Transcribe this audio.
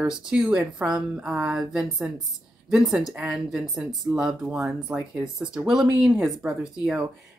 To and from Vincent and Vincent's loved ones, like his sister Willemien, his brother Theo,